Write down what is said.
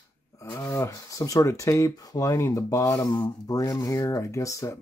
Some sort of tape lining the bottom brim here. I guess that